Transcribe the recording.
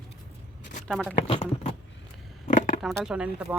టమాటాలు కట్ చేసుకుందాం. టమాటాలు చూడండి ఎంత బాగుంది.